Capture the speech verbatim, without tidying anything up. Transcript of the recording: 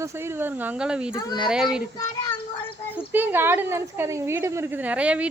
Side பாருங்க, அங்கெல்லாம் வீடு இருக்குது, நிறைய வீடு இருக்குது. சுற்றி இங்கே ஆடுன்னு நினச்சிக்காதீங்க, வீடும் இருக்குது, நிறைய வீடு.